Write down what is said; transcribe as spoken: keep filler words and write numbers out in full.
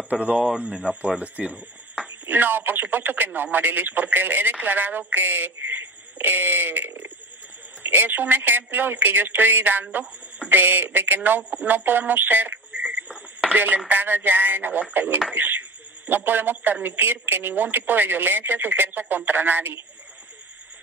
Perdón ni nada por el estilo. No, por supuesto que no, María Luis, porque he declarado que eh, es un ejemplo el que yo estoy dando de, de que no, no podemos ser violentadas ya en Aguascalientes. No podemos permitir que ningún tipo de violencia se ejerza contra nadie.